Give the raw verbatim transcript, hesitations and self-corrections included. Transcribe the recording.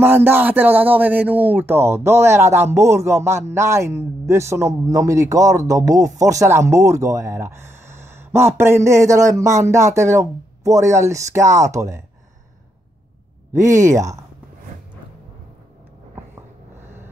Mandatelo da dove è venuto! Dove era? Ad Amburgo? Ma nein, adesso non, non mi ricordo, boh, forse ad Amburgo era. Ma prendetelo e mandatevelo fuori dalle scatole. Via!